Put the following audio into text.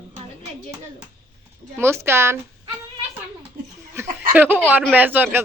মুস্কান ওর match ওর কাছে।